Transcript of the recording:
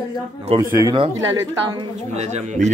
Comme celui-là. Il a le temps. Tu me l'as déjà montré.